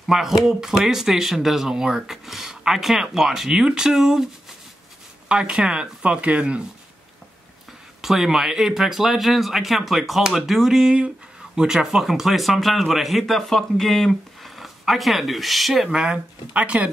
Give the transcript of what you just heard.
My whole PlayStation doesn't work. I can't watch YouTube. I can't fucking play my Apex Legends. I can't play Call of Duty, which I fucking play sometimes, but I hate that fucking game. I can't do shit, man. I can't.